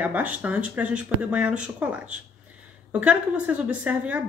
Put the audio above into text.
Bastante para a gente poder banhar no chocolate. Eu quero que vocês observem a